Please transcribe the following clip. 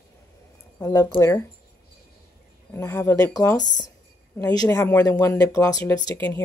I love glitter. And I have a lip gloss. And I usually have more than one lip gloss or lipstick in here.